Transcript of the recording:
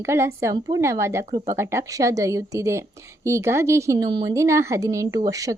ಸಂಪೂರ್ಣವಾದ ಕೃಪಕಟಾಕ್ಷ ದೊರೆಯುತ್ತಿದೆ. ಹೀಗಾಗಿ ಇನ್ನು ಮುಂದಿನ 18 ವರ್ಷ.